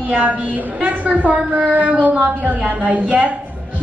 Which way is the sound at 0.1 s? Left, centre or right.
Right.